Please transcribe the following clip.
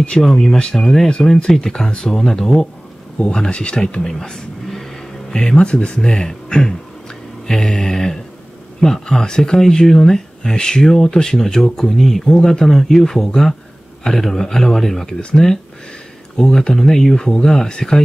1話を見ましたので、それについて感想などをお話ししたいと思います。まずですね、世界中のね、主要都市の上空に大型の UFO が現れるわけですね。大型のね、UFO が世界